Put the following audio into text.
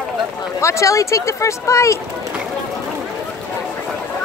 Watch Ellie take the first bite.